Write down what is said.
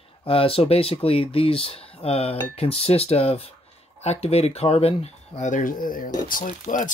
So basically these consist of activated carbon. Let's